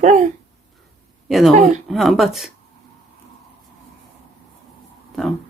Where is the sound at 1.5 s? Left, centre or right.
Right.